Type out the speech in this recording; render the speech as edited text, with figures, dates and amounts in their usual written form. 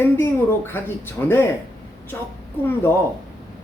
엔딩으로 가기 전에 조금 더.